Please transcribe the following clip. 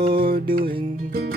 Doing.